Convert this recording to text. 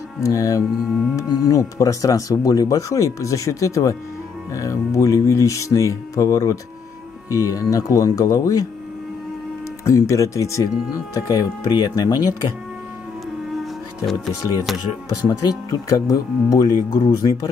Ну, пространство более большое, и за счет этого более величественный поворот и наклон головы у императрицы. Ну, такая вот приятная монетка. Хотя вот если это же посмотреть, тут как бы более грузный.